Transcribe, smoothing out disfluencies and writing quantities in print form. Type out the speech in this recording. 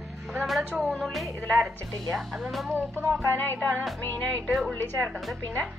അപ്പോൾ നമ്മൾ ചുവന്നുള്ളി ഇതിൽ അരച്ചിട്ടില്ല. അത് നമ്മൾ മൂപ്പ് നോക്കാനായിട്ടാണ് മെയിനായിട്ട് ഉള്ളി ചേർക്കുന്നത്. പിന്നെ